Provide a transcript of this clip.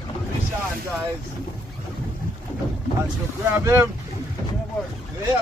Fish on, guys. And so grab him. Yeah.